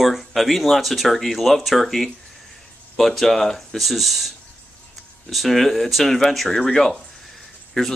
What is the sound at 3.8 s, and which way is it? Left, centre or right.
Speech, centre.